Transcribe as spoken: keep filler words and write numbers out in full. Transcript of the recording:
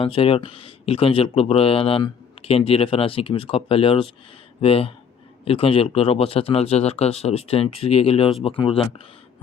Veriyor. İlk öncelikle buradan kendi referans linkimizi kopyalıyoruz ve ilk öncelikle robot satın alacağız arkadaşlar. Üstten çizgiye geliyoruz. Bakın, buradan.